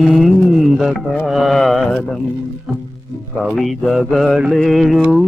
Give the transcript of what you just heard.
കവിതകളെഴു.